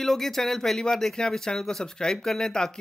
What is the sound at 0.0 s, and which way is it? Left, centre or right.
Speech, centre.